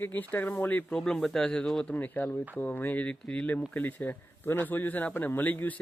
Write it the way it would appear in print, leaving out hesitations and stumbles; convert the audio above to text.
એક ઇન્સ્ટાગ્રામમાં ઓલી પ્રોબ્લેમ બતાવે છે, જો તમને ખ્યાલ હોય તો મેં એ રિલે મૂકેલી છે, તો એનું સોલ્યુશન આપણને મળી ગયું છે.